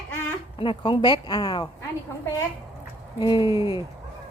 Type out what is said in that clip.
อ่ะ อันนั้นของแบ็กอ้าว อันนี้ของแบ็ค เออ